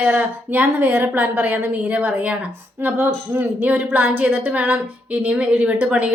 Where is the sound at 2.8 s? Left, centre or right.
Right.